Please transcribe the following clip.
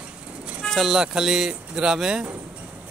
চাল্লাখালী গ্রামে।